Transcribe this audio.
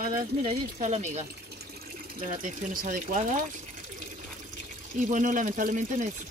Mira, ahí está la amiga. Las atenciones adecuadas. Y bueno, lamentablemente